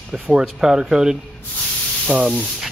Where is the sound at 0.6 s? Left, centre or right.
Centre.